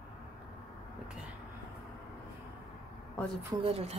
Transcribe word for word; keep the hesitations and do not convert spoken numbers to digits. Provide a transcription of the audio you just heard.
이렇게 어제 분개를 다.